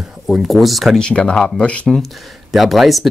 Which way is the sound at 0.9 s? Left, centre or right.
Left.